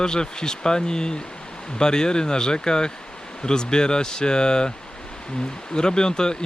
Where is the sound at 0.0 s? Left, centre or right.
Centre.